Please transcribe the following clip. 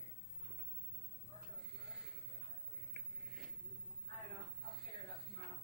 I don't know. I'll figure it out tomorrow.